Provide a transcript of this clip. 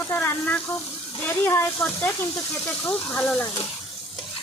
রান্না খুব দেরি হয় করতে, কিন্তু খেতে খুব ভালো লাগে।